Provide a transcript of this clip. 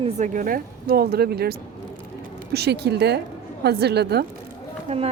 Göre doldurabilirsiniz. Bu şekilde hazırladım. Hemen.